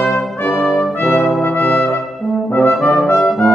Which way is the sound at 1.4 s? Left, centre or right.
Left.